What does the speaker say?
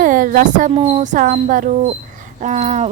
రసము, సాంబారు.